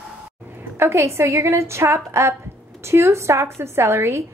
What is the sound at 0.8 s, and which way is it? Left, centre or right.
Speech, right.